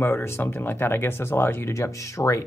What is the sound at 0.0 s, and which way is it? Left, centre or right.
Speech, left.